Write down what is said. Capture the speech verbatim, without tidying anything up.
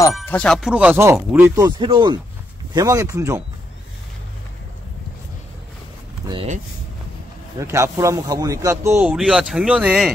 아, 다시 앞으로 가서 우리 또 새로운 대망의 품종. 네. 이렇게 앞으로 한번 가보니까 또 우리가 작년에.